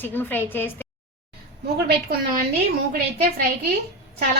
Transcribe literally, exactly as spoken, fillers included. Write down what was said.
Chicken fry చేస్తే మూకుడు పెట్టుకుందామండి. మూకుడు అయితే ఫ్రైకి చాలా.